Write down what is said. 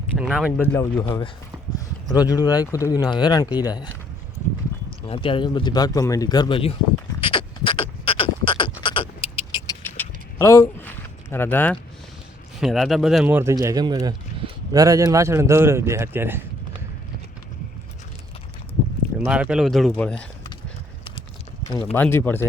નામ જ બદલાવવું જોઈએ હવે. રોજડું રાખ્યું તો એના હેરાન કર્યા છે. અત્યારે બધી ભાગવા માંડી ઘર બાજુ. હલો રાધા, રાધા બધા મોર થઈ જાય, કેમ કે ઘરે જઈને વાછરડને ધવરાવી દે. અત્યારે મારે પેલું ધડવું પડે, કેમ કે બાંધવી પડશે.